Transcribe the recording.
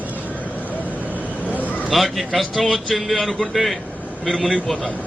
నాకు ఈ కష్టం వచ్చింది అనుకుంటే మీరు మునిగిపోతారు.